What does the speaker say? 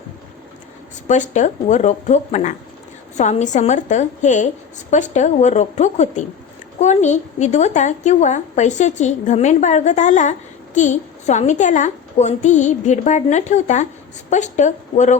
स्पष्ट व रोखठोकपणा. स्वामी समर्थ हे स्पष्ट व रोखठोक होते. कोणी विद्वता किंवा पैशाची घमेंड बाळगत आला की स्वामी त्याला कोणतीही भीडभाड न ठेवता स्पष्ट व.